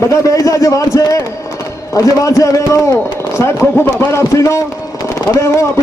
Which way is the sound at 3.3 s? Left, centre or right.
Left.